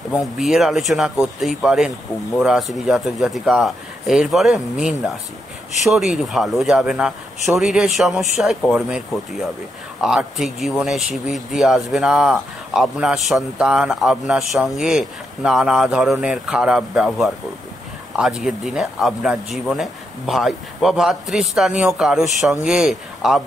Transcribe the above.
এবং বিয়ের আলোচনা করতেই পারেন কুম্ভ রাশির জাতক জাতিকা। এরপরে মীন রাশি, শরীর ভালো যাবে না, শরীরের সমস্যায় কর্মের ক্ষতি হবে, আর্থিক জীবনে শ্রীবৃদ্ধি আসবে না, আপনার সন্তান আপনার সঙ্গে নানা ধরনের খারাপ ব্যবহার করবে। আজকের দিনে আপনার জীবনে ভাই বা ভাতৃস্থানীয় কারোর সঙ্গে।